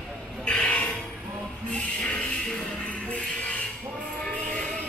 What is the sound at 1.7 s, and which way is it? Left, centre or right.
Music, left.